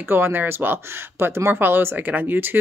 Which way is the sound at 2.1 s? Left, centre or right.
Right.